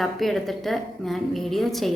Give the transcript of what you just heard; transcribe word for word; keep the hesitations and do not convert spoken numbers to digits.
തപ്പിയെടുത്തിട്ട് ഞാൻ വീഡിയോ ചെയ്യും.